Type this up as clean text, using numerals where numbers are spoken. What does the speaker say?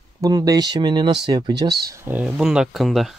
Bunun değişimini nasıl yapacağız? Bunun hakkında.